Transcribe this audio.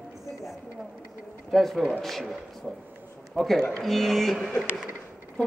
Chciałem spróbować siły swoje. Okej, i.